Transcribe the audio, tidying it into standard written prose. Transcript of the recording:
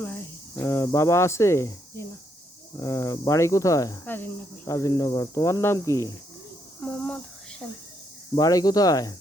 বাবা আছে? বাড়ি কোথায়? কাজিনগর। তোমার নাম কি? মোহাম্মদ হোসেন। বাড়ি কোথায়?